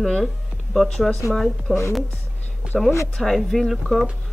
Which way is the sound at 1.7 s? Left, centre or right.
Centre.